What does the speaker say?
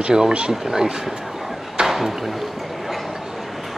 味が美味しいってないっすね、本当に。